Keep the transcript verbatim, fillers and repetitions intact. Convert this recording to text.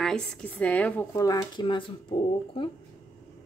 Se quiser, eu vou colar aqui mais um pouco.